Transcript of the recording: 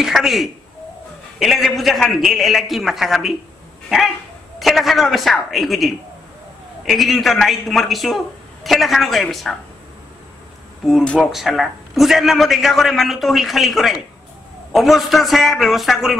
খাবি? এলা যে পূজা খান গেল, এলা কি মাথা খাবি? হ্যাঁ, ঠেলা খানো বেচাও এইকেইদিন তো নাই তোমাৰ কিছু, ঠেলা খানো গাই বেচাও। পূৰ্বক চালা পূজাৰ নামত এগা কৰে মানুহ তহিল খালি কৰে। অৱস্থা চাই ব্যৱস্থা কৰিব।